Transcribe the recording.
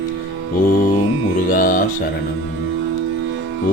ஓம் முருகா சரணம்.